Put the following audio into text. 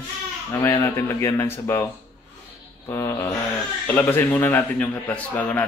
Mamaya natin lagyan ng sabaw. Palabasin muna natin yung katas bago natin.